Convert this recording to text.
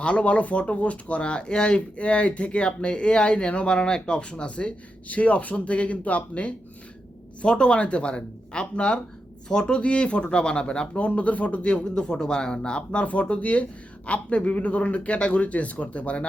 ভালো ভালো photo post করা, এআই থেকে আপনি এআই ন্যানো বানানো একটা অপশন আছে, সেই অপশন থেকে কিন্তু আপনি ফটো বানাতে পারেন। আপনার ফটো দিয়েই ফটোটা বানাবেন, আপনি অন্যদের ফটো দিয়ে কিন্তু ফটো বানাবেন না। আপনার ফটো দিয়ে আপনি বিভিন্ন ধরনের ক্যাটাগরি চেঞ্জ করতে পারেন।